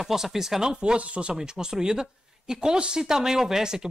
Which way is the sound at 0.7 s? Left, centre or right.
Right.